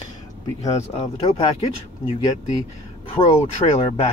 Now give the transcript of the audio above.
Because of the tow package, you get the Pro trailer back.